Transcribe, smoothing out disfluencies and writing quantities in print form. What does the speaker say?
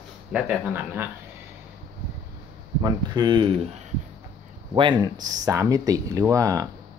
และแต่ถนัดนะฮะ มันคือ แว่น3มิติหรือว่า